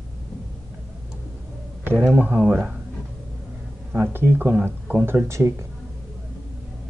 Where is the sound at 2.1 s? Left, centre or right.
Right.